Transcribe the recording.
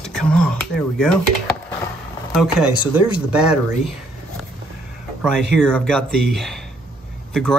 To come off. There we go. Okay, so there's the battery right here. I've got the